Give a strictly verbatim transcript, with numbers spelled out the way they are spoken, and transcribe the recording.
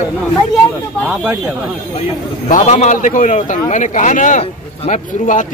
हाँ बढ़िया। बाबा माल देखो, मैंने कहा ना मैं शुरुआती।